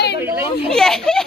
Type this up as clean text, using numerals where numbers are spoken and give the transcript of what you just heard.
Yeah.